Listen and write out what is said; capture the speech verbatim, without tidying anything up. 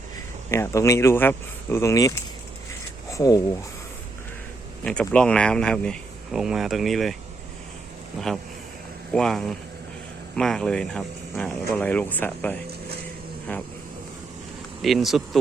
เนี่ยตรงนี้ดูครับ ดูตรงนี้ โอ้โห อย่างกับร่องน้ำนะครับนี่ลงมาตรงนี้เลย นะครับ กว้าง มากเลยนะครับอ่าแล้วก็ไหลลงสระไป ครับ ดินซุดตัว